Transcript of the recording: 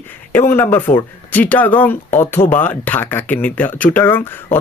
এবং নাম্বার 4 চিটাগং অথবা ঢাকাকে নিতে, চিটাগং।